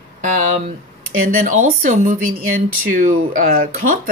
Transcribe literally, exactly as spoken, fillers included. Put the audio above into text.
Um, and then also moving into uh, confidence.